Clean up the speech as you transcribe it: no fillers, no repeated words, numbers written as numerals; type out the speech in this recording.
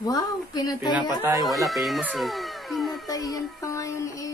Wow, pinatay. Pinapatay, wala, famous eh. Pinatay yan pa nga yun.